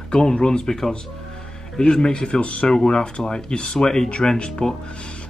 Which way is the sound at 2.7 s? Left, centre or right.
Left.